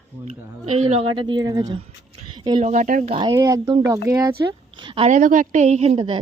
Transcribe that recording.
এই লগাটা দিয়ে রেখেছে, এই লগাটার গায়ে একদম ডগে আছে। আর এই দেখো একটা এইখানটাতে।